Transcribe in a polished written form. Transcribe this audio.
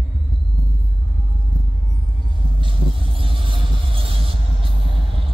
(no speech)